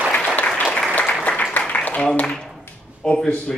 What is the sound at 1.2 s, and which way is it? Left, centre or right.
Applause, left.